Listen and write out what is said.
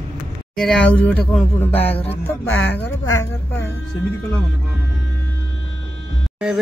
ଆହୁରି ଗୋଟେ କ'ଣ ପୁଣି ବାହାଘର ତ ବାହାଘର ବାହାଘର ବାହାଘର। ସେମିତି କଲା। ଏବେ।